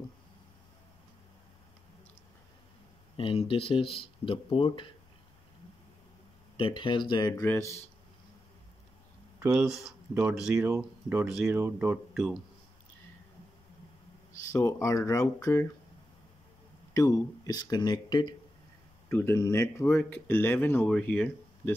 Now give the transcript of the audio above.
And this is the port that has the address 12.0.0.2. So our router 2 is connected to the network 11 over here.